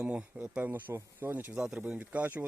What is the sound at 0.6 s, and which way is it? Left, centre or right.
Speech, right.